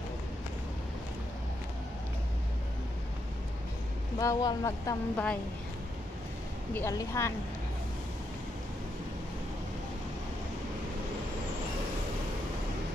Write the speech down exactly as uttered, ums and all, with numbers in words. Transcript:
Bawal magtambay. Gialihan.